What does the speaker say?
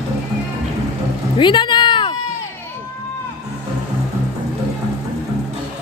Oui, Nana.